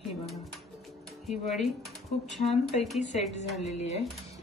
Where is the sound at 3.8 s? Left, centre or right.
Left.